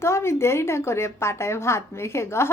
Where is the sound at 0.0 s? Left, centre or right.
Left.